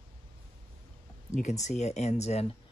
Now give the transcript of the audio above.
You can see it ends in